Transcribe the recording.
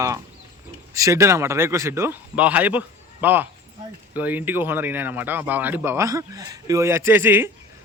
Shed అనమాట, రేకుల shed. బావా హాయ్ బావా. ఇగో ఇంటికి ఓనర్ ఈయన అనమాట. బావా నడి బావా. ఇగో ఇది వచ్చేసి.